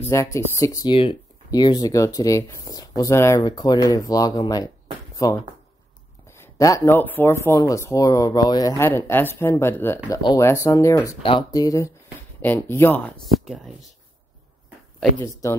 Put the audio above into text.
Exactly 6 years ago today was when I recorded a vlog on my phone. That Note 4 phone was horrible, bro. It had an S Pen, but the OS on there was outdated. And yaws, guys. I just don't.